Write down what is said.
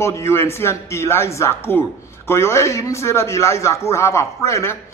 About UNC and Eli Zakour. Because you hear him say that Eli Zakour have a friend, eh?